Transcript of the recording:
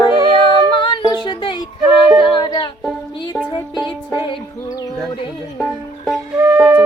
মানুষ দেখা যারা পিছে পিছে ঘুরে।